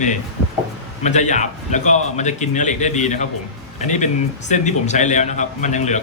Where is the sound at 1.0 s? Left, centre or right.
Left.